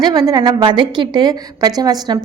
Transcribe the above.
அதை வந்து நல்லா வதக்கிட்டு பச்சை வாசனை.